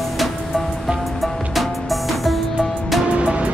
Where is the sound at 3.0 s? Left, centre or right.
Right.